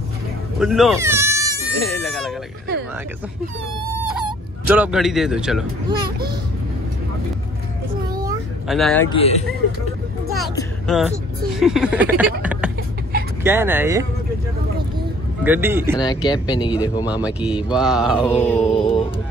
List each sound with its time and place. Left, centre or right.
0.6 s insect: centre
1.8 s goat: centre
4.6 s a man's voice: centre
8.6 s a man's voice: centre
9.1 s speech: centre
10.9 s a man's voice: centre
15.4 s speech: centre
16.1 s speech: centre
17.0 s a man's voice: centre
18.6 s a sound: centre